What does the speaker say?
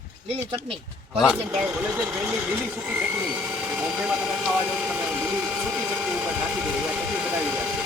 લીલી ચટણી. Collagen બ્રેડની લીલી સૂકી ચટણી. બોમ્બેમાં તમે ખાવા જાઓ તો તમે લીલી સૂકી ચટણી ઉપર નાખી દે, એ આ ચટણી બનાવી રહ્યા છે.